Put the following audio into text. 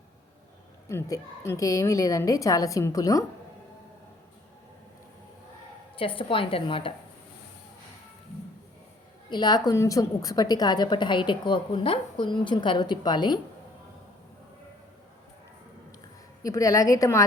అంతే, ఇంకేమీ లేదండి, చాలా simple. Chest point అనమాట. ఇలా కొంచెం ఉక్సు పట్టి కాజా పట్టి హైట్ ఎక్కువ అవ్వకుండా కొంచెం కరువు తిప్పాలి. ఇప్పుడు ఎలాగైతే